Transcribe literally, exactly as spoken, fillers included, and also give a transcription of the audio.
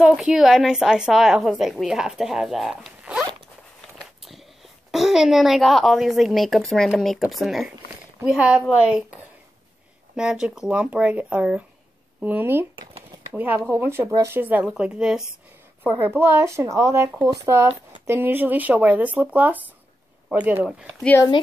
So cute. And I saw, I saw it. I was like, we have to have that. And then I got all these like makeups, random makeups in there. We have like Magic Lump or, or Lumi. We have a whole bunch of brushes that look like this for her blush and all that cool stuff. Then usually she'll wear this lip gloss or the other one. The